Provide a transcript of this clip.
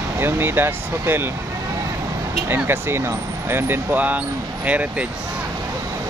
Yung Midas Hotel and Casino. Ayun din po ang Heritage.